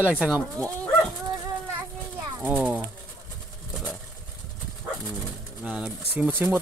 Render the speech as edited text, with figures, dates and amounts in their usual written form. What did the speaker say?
Lang sa nga mo. Siguro na siya. Oh. Tara. Na nagsimot-simot.